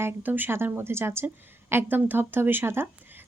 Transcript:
একদম সাদার মধ্যে যাচ্ছেন, একদম ধবধবে সাদা।